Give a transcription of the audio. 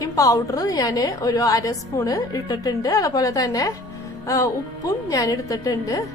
Powder ഞാൻ ഒരു അര സ്പൂണ് ഇട്ടിട്ടുണ്ട്. അതുപോലെ തന്നെ ഉപ്പും ഞാൻ എടുത്തിട്ടുണ്ട്.